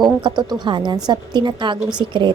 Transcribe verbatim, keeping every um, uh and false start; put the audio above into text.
Katotohanan sa tinatagong sikreto.